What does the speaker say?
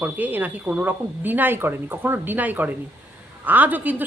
এ নাকি কোনো রকম ডিনাই করেনি, কখনো ডিনাই করেনি। আজও কিন্তু।